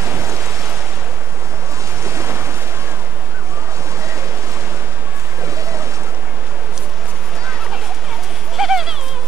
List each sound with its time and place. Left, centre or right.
0.0 s waves: right
2.0 s waves: right
5.4 s boat: right
8.5 s a sound: centre